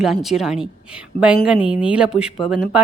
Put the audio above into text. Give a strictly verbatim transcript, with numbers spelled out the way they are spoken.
फुलांची राणी, बैंगनी, नीलपुष्प, वनपा.